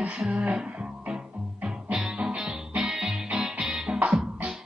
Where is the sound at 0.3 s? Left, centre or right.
Right.